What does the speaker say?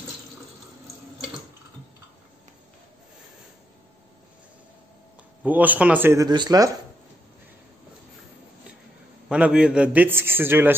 Bu oshxonasi edi do'stlar. Mana bu yerda detskisi joylashgan.